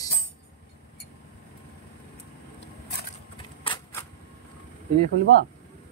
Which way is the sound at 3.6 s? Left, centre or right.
Centre.